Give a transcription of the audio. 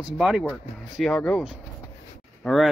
Some body work. See how it goes. All right.